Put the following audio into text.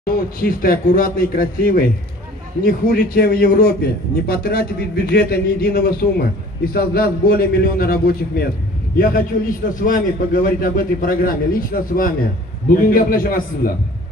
Чистой, аккуратной, красивой, не хуже, чем в Европе, не потратив из бюджета ни единого суммы и создаст более миллиона рабочих мест. Я хочу лично с вами поговорить об этой программе, лично с вами. Bugun gaplashaman siz bilan.